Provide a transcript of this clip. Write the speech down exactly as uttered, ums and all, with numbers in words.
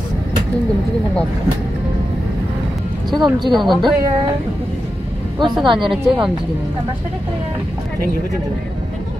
비행기 움직이는 것 같아. 쟤가 움직이는 건데? 버스가 아니라 쟤가 움직이는 거야. 비행기 후진도.